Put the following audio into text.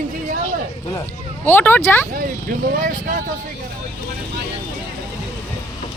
ওট ওট যা।